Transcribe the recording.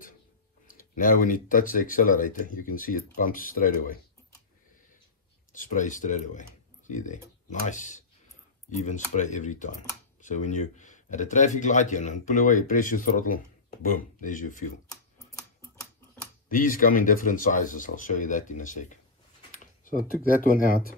Now when you touch the accelerator, you can see it pumps straight away. Spray straight away. See there? Nice, even spray every time. So when you at a traffic light, you pull away, you press your throttle, boom, there's your fuel. These come in different sizes. I'll show you that in a sec. So I took that one out.